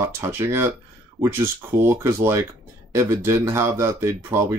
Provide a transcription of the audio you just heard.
Touching it, which is cool because, like, if it didn't have that, they'd probably